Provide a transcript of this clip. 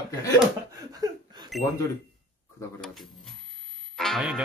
고관절이 크다 그래야 되나? 아니.